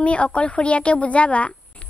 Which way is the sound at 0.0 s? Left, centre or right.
Left.